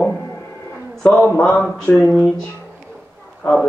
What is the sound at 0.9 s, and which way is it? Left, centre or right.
Speech, centre.